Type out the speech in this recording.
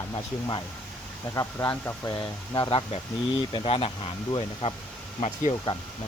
มาเชียงใหม่ นะครับ ร้านกาแฟน่ารักแบบนี้เป็นร้านอาหารด้วยนะครับ มาเที่ยวกันนะ